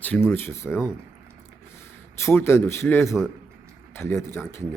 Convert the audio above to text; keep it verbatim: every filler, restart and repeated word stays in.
질문을 주셨어요. 추울 때는 좀 실내에서 달려야 되지 않겠냐.